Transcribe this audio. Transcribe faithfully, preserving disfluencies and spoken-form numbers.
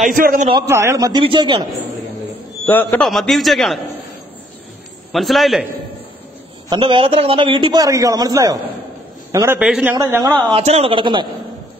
I C കിടക്കുന്ന doctor അയാൾ മദ്യപിച്ചേക്കാണ് കേട്ടോ, മദ്യപിച്ചേക്കാണ്. മനസ്സിലായില്ലേ? തന്റെ വേലത്തിലൊക്കെ തന്റെ വീട്ടിൽ പോയി ഇറങ്ങിക്കോളാം, മനസ്സിലായോ? ഞങ്ങളുടെ പേഷ്യന്റ്, ഞങ്ങളുടെ ഞങ്ങളുടെ അച്ഛനവിടെ കിടക്കുന്നത്.